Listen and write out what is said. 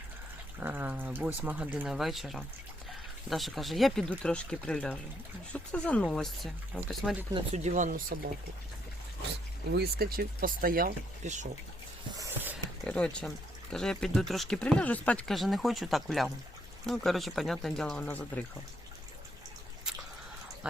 8 година вечора. Даша каже: "Я піду трошки приляжу". Що це за новості? Ви посмотрите на цю диванну собаку. Вискочив, постояв, пішов. Короче, каже: "Я піду трошки приляжу, спать", каже, "не хочу, так лягу". Ну, короче, понятне дело, вона задрихала. А